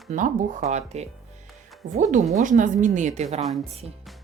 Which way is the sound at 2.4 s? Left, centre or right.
Right.